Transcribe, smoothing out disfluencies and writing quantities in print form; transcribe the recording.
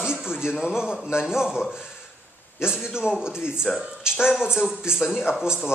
Відповіді на нього, я собі думав, дивіться, читаємо це в післанні апостола.